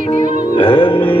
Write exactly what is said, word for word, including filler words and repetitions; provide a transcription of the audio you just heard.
है।